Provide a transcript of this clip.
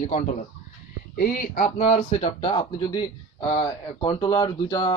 Controller, এই আপনার set আপটা আপনি যদি কন্ট্রোলার দুইটা।